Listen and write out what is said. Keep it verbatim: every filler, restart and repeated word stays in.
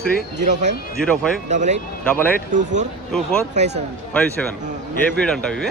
Three Zero five zero five double eight double eight two four two four five seven. Five seven. ఏ breed అంటావు ఇవి?